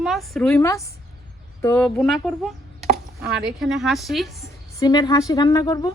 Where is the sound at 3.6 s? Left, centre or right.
Centre.